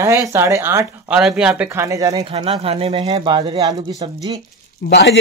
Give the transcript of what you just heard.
है 8:30 और अभी यहाँ पे खाने जा रहे हैं। खाना खाने में है बाजरे आलू की सब्जी।